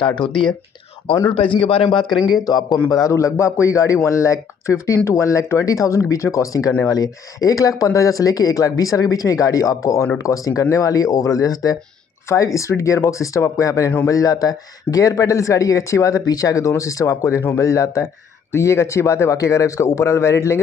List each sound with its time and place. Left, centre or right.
2.1 s speech: centre
2.4 s speech: left
12.3 s speech: left